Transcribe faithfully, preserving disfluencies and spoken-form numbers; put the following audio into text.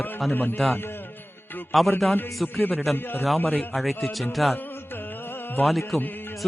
அனுமன்தான். அவர்தான் சுக்ரீவனிடம் ராமரை அழைத்துச் சென்றார். வாலிக்கும்.